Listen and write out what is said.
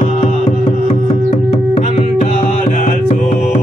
Dale al sol.